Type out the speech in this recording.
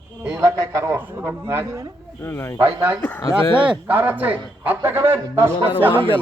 এই এলাকায় কারো সড়ক নাই? ভাই নাই? আছে। কার আছে? হাত দেখাবেন। তার।